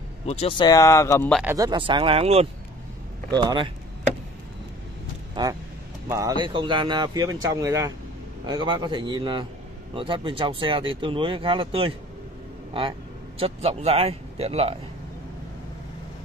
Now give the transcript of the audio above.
Một chiếc xe gầm bệ rất là sáng láng luôn. Cửa này. Đấy, mở cái không gian phía bên trong này ra. Đấy, các bác có thể nhìn là nội thất bên trong xe thì tương đối khá là tươi. Đấy, chất rộng rãi, tiện lợi.